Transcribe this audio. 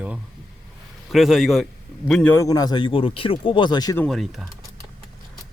그래서 이거 문 열고 나서 이거로 키로 꼽아서 시동 거니까.